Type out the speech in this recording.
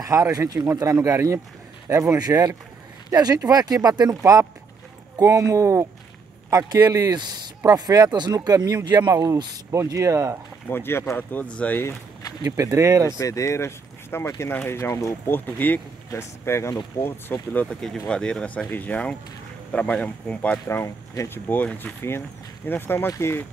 Raro a gente encontrar no garimpo, evangélico. E a gente vai aqui batendo papo como aqueles profetas no caminho de Emaús. Bom dia. Bom dia para todos aí. De Pedreiras. De Pedreiras. Estamos aqui na região do Porto Rico, pegando o porto. Sou piloto aqui de voadeira nessa região. Trabalhamos com um patrão, gente boa, gente fina. E nós estamos aqui.